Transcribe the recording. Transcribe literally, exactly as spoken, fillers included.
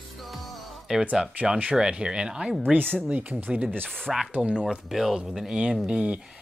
Hey, what's up? John Charette here, and I recently completed this Fractal North build with an A M D